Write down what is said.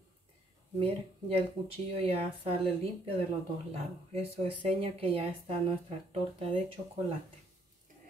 Miren, ya el cuchillo ya sale limpio de los dos lados. Eso es seña que ya está nuestra torta de chocolate.